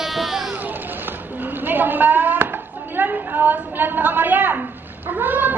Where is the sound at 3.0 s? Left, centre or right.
Right.